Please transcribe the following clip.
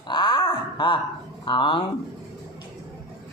Ah, ha, ang.